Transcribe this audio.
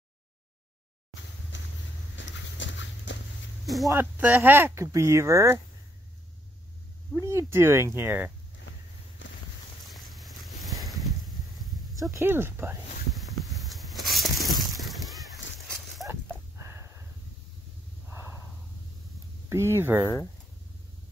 What the heck, Beaver? What are you doing here? It's okay, little buddy. Beaver.